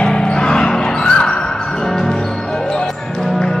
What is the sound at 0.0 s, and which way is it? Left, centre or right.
Music, centre.